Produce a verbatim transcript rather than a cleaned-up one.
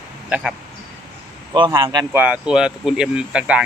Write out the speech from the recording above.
นะครับ ก็ห่างกันกว่าตัวตระกูล M ต่างๆ